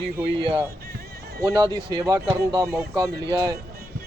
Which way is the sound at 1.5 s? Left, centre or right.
Centre.